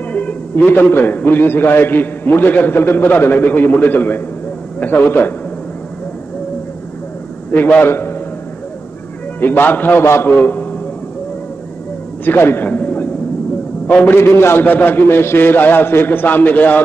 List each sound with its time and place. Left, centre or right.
0.1 s a man's voice: centre
7.5 s a man's voice: left
9.4 s a man's voice: left
12.3 s a man's voice: left